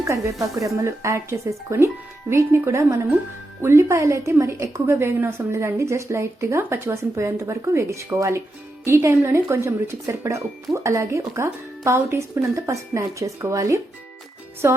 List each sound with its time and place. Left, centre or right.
0.0 s speech: right
14.6 s music: right